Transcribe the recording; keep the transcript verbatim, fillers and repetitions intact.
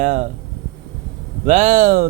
Wow.